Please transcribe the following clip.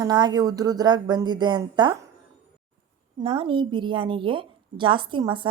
ಚೆನ್ನಾಗಿ ಉದುರುದ್ರಾಗಿ ಬಂದಿದೆ ಅಂತ. ನಾನು ಈ ಬಿರಿಯಾನಿಗೆ ಜಾಸ್ತಿ ಮಸಾಲೆ.